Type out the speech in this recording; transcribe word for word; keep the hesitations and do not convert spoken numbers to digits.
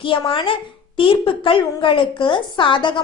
முக்கியமான தீர்ப்புகள் உங்களுக்கு சாதகம்.